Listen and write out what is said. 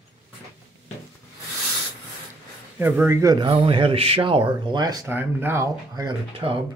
Yeah, very good. I only had a shower the last time. Now I got a tub.